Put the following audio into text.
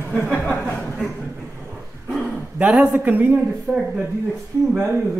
That has the convenient effect that these extreme values